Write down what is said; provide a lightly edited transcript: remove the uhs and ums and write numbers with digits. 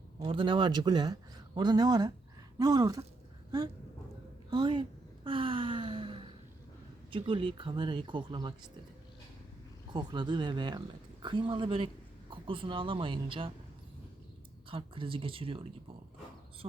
Orada ne var Ciguli ha? Orada ne var ha? Ne var orada? Ha? Hayır. Aa. Ciguli kamerayı koklamak istedi. Kokladı ve beğenmedi. Kıymalı börek kokusunu alamayınca kalp krizi geçiriyor gibi oldu.